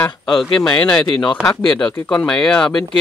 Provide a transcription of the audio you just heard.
Ở cái máy này thì nó khác biệt ở cái con máy bên kia.